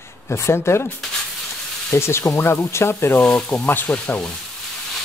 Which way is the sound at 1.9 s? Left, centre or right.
Left.